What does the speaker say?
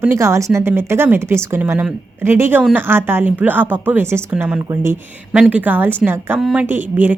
కావాల్సినంత మెత్తగా మెదిపేసుకుని మనం రెడీగా ఉన్న ఆ తాలింపులో ఆ పప్పు వేసేసుకున్నాం అనుకోండి, మనకి కావాల్సిన కమ్మటి.